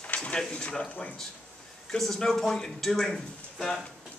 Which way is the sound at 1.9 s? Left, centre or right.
Centre.